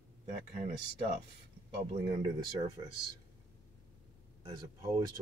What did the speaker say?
That kind of stuff bubbling under the surface, as opposed to